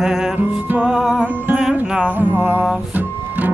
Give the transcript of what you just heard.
Of falling off.